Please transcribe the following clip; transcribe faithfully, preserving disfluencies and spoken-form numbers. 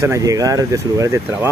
A llegar de sus lugares de trabajo.